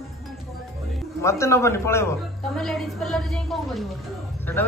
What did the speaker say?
ମତେ ନବନି, ପଳେଇବ। ତମେ ଲେଡିଜ ପାର୍ଲରରେ ଯାଇ କଣ କରିବ? ସେଟା।